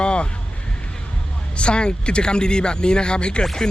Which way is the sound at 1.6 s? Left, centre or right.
Left.